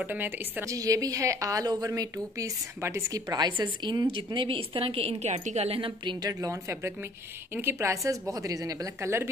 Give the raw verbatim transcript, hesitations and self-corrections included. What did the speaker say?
Bottom है तो इस तरह जी ये भी है ऑल ओवर में to piece, but इसकी प्राइसेस इन जितने भी इस तरह के इनके आर्टिकल हैं ना printed lawn fabric में, इनकी प्राइसेस बहुत रीजनेबल है। कलर भी।